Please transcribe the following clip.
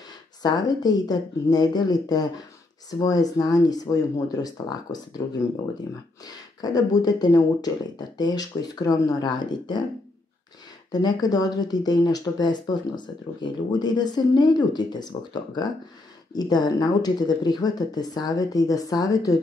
Savete i da ne delite svoje znanje i svoju mudrost lako sa drugim ljudima. Kada budete naučili da teško i skromno radite, da nekada odradite i nešto besplatno za druge ljude i da se ne ljutite zbog toga i da naučite da prihvatate savete i da savetujete.